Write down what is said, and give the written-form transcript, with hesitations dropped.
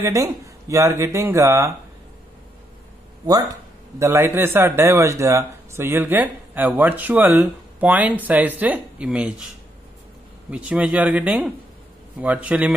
Getting? You are getting what? The light rays are diverged, so you'll get a virtual point sized image. Which image you are getting? Virtual image.